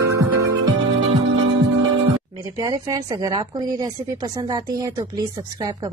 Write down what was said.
मेरे प्यारे फ्रेंड्स, अगर आपको मेरी रेसिपी पसंद आती है तो प्लीज़ सब्सक्राइब का।